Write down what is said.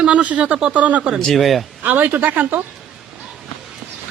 মানুষের সাথে প্রতারণা করেন? জি ভাইয়া। আবার একটু দেখান তো।